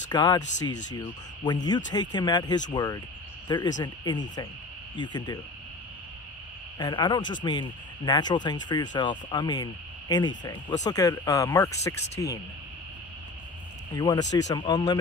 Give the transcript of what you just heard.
God sees you, when you take him at his word, there isn't anything you can do. And I don't just mean natural things for yourself. I mean anything. Let's look at Mark 16. You want to see some unlimited